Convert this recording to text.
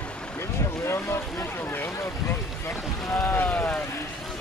Menša Leona, Uža Leona.